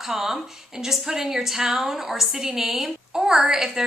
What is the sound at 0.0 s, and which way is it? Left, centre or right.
A woman's voice, centre.